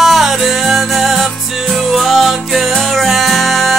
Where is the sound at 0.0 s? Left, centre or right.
Centre.